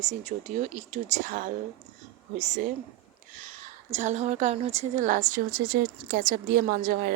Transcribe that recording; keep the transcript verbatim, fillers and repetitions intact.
যদিও একটু ঝাল হয়েছে। ঝাল হওয়ার কারণ হচ্ছে যে লাস্টে হচ্ছে যে কেচাপ দিয়ে মাঞ্জা।